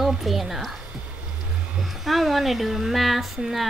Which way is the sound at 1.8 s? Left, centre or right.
Centre.